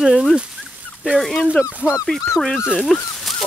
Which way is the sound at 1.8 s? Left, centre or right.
Centre.